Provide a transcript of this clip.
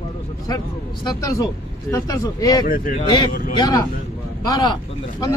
7700, 7700, 1, 1, 11, 12, 15।